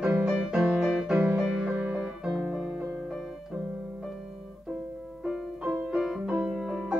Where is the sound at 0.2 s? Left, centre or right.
Centre.